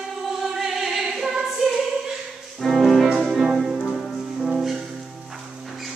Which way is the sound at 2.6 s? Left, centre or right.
Centre.